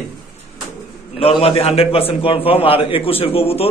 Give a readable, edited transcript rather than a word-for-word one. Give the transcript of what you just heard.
নর্মাদি 100% কনফার্ম। আর 21-এর কবুতর।